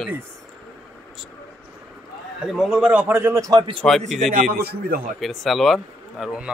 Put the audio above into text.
Piece. খালি মঙ্গলবার অফারের জন্য 6 পিস 6 পিস দিয়ে দিচ্ছি, সুবিধা হয়। এটা সালোয়ার আর ওড়না।